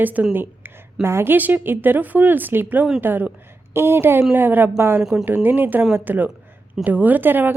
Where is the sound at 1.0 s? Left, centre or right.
Right.